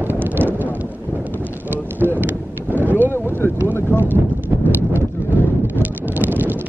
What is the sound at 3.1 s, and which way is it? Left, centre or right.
Boat, left.